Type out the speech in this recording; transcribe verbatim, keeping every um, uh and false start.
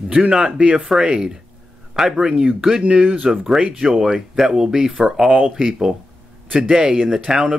Do not be afraid. I bring you good news of great joy that will be for all people. Today in the town of